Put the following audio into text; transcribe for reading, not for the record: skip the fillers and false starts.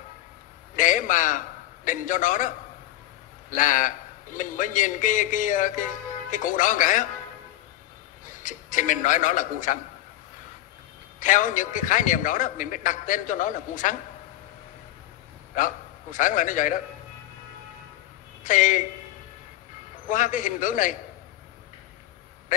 Để mà định cho nó đó là mình mới nhìn cái củ đó một cái á, thì mình nói nó là củ sắn. Theo những cái khái niệm đó đó mình mới đặt tên cho nó là củ sắn. Đó, củ sắn là như vậy đó. Thì qua cái hình tướng này.